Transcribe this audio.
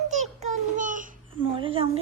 Mor jangde.